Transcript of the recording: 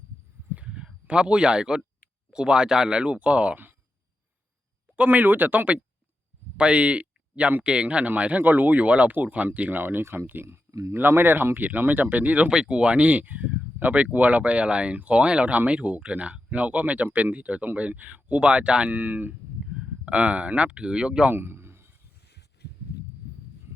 พระผู้ใหญ่ก็ ครูบาอาจารย์หลายรูปก็ไม่รู้จะต้อง ไปยำเกรงท่านทำไม ท่านก็รู้อยู่ว่าเราพูดความจริงเรานี่ความจริงเราไม่ได้ทำผิด เราไม่จำเป็นที่ต้องไปกลัวนี่ เราไปกลัวเราไปอะไร ขอให้เราทำให้ถูกเถอะนะเราก็ไม่จำเป็นที่จะต้องไปครูบาอาจารย์ นับถือยกย่อง